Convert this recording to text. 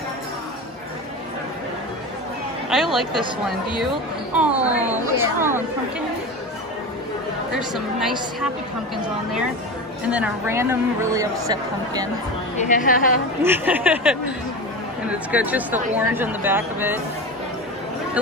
I like this one. Do you? Oh, what's wrong, pumpkin? There's some nice happy pumpkins on there. And then a random really upset pumpkin. Yeah. And it's got just the orange on the back of it. It